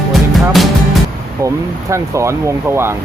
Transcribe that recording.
สวัสดีครับ ผมช่างสอนวงสว่าง